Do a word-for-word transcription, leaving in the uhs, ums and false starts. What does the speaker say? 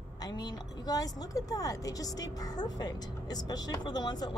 I mean, you guys, look at that. They just stay perfect, especially for the ones that